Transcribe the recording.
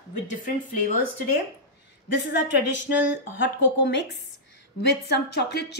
With different flavors today. This is our traditional hot cocoa mix with some chocolate.